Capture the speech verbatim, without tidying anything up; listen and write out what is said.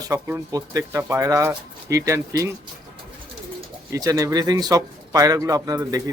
শখ করুন প্রত্যেকটা পায়রা, hit and fing, each and everything, সব পায়রাগুলো আপনাদের দেখিয়ে।